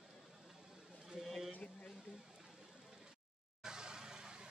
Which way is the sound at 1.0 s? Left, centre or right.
Centre.